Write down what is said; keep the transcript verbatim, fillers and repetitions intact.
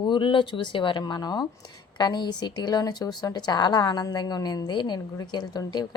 ఊర్లో చూసేవారు మనం, కానీ ఈ సిటీలోనే చూస్తుంటే చాలా ఆనందంగా ఉండింది. నేను గుడికి వెళ్తుంటే.